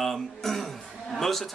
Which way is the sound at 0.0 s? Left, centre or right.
Centre.